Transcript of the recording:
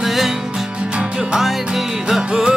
To hide neath the hood.